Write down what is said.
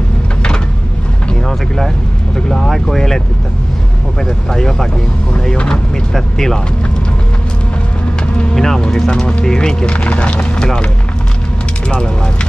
Niin on se kyllä aikoja eletty, että opetetaan jotakin, kun ei ole mitään tilaa. Minä voisin sanoa siihen hyvinkin, että mitä voisi tilalle laittaa.